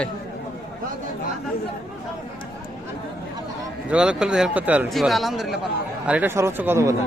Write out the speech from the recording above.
যোগাযোগ করলে হেল্প করতে পারবেন, কি বলেন? আলহামদুলিল্লাহ পারবো। আর এটা সর্বোচ্চ কত বলেন?